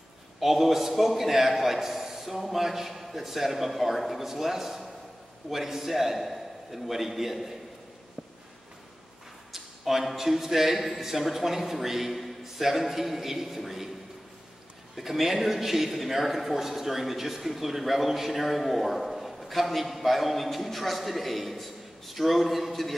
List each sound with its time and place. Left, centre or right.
0.4 s a man's voice: centre
9.5 s speech: centre
15.0 s a man's voice: centre